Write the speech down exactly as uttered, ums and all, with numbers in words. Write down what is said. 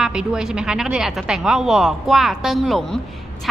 ไปด้วยใช่ไหมคะ นักเรียนอาจจะแต่งว่า我挂灯笼。